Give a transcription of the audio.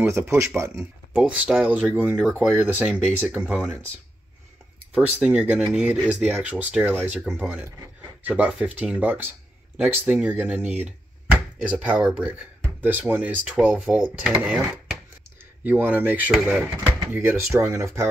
With a push button. Both styles are going to require the same basic components. First thing you're going to need is the actual sterilizer component. It's about 15 bucks. Next thing you're going to need is a power brick. This one is 12 volt 10 amp. You want to make sure that you get a strong enough power.